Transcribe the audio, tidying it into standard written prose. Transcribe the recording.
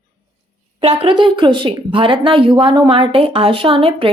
પ્રાકૃતિક કૃષિ ભારતના યુવાનો માટે આશા અને પ્રેરણા.